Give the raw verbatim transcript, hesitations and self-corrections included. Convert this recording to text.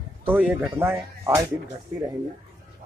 तो ये घटनाएं आए दिन घटती रहेंगी।